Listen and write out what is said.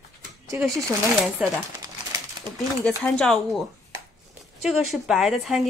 这个是什么颜色的？我给你个参照物，这个是白的餐巾。